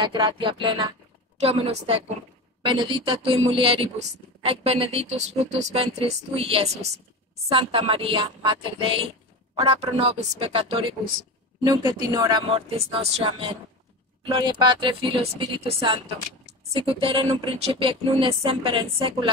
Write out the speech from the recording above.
gratia plena, Dominus tecum, benedicta tu in mulieribus, et benedictus fructus ventris tui, Iesus. Sancta Maria, Mater Dei, ora pro nobis peccatoribus, nunc et in hora mortis nostrae. Amen. Gloria Patri, Filio, Spiritui Sancto, sicut erat in principio et nunc et semper et in saecula.